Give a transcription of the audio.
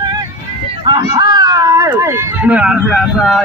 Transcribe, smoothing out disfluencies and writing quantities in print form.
Hai, luar biasa.